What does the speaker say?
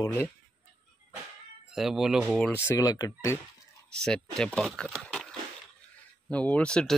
Hall അതേപോലെ ഹോൾസുകളൊക്കെ ഇട്ട് setup ആക്കുക. ഹോൾസ് ഇട്ട്.